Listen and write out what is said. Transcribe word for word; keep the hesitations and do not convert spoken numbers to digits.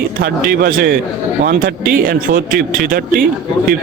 Third trip আছে one thirty and fourth trip three thirty, fifth.